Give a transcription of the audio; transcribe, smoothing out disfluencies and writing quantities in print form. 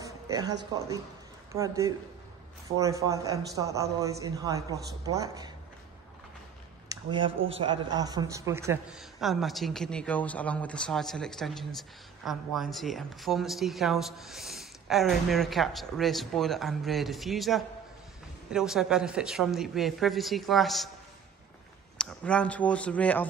It has got the brand new 405 M style alloys in high gloss black. We have also added our front splitter and matching kidney grills along with the side sill extensions and YNC and performance decals, aero mirror caps, rear spoiler and rear diffuser. It also benefits from the rear privacy glass. Round towards the rear of